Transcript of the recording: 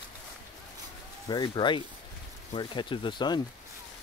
Very bright where it catches the sun.